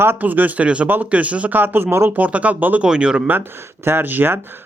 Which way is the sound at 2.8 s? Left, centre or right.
Centre.